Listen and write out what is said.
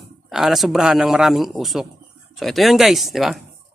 Nasubrahan ng maraming usok. So ito yun guys, di ba?